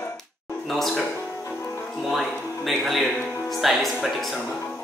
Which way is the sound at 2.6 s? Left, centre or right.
Centre.